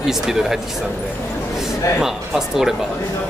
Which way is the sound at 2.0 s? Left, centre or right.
Centre.